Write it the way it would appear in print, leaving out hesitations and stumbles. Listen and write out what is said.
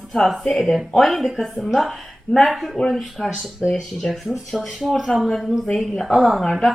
Tavsiye ederim. 17 Kasım'da Merkür-Uranüs karşıtlığı yaşayacaksınız. Çalışma ortamlarınızla ilgili alanlarda